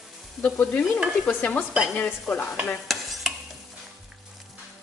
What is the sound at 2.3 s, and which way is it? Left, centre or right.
Stir, centre.